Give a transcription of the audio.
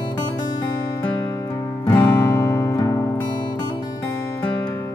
(no speech)